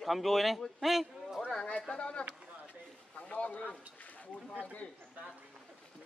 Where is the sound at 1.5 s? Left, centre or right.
Left.